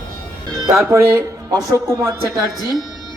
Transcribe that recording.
তারপরে অশোক কুমার চ্যাটার্জি।